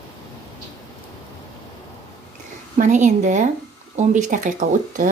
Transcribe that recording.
Mana endi 15 daqiqa o'tdi.